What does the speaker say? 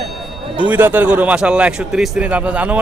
দুই দাঁতের গরু মাশাআল্লাহ, 130 30 আপনার।